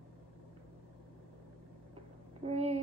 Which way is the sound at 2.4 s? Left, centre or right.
Centre.